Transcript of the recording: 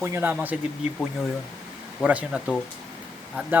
Po nyo lamang sa dibdib po nyo yung orasyon na to. At